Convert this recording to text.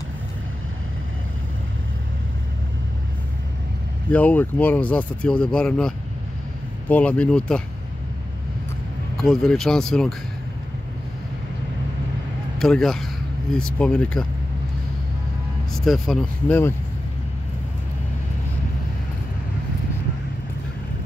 Ja uvek moram zastati ovde barem na pola minuta kod veličanstvenog trga i spomenika Stefanu Nemanji.